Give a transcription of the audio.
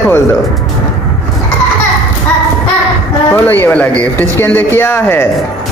खोल दो, खोलो ये वाला गिफ्ट। इसके अंदर क्या है?